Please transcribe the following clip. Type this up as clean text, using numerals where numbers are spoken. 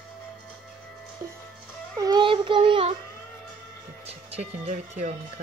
Hep kanıyor. Çekince bitiyor onun.